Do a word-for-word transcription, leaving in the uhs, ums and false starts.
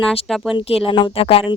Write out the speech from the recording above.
नाश्ता पण केला नव्हता, कारण.